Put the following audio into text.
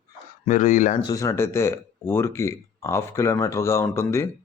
మీరు ఈ ల్యాండ్ చూసినట్టయితే ఊరికి హాఫ్ కిలోమీటర్గా ఉంటుంది.